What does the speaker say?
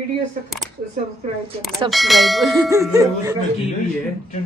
Video subscribe करना। Subscribe. की भी है।